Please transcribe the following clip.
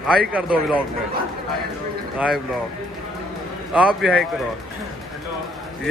High कर दो vlog में। हाय व्लॉग, आप भी हाई करो।